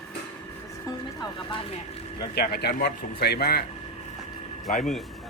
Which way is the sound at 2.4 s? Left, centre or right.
Left.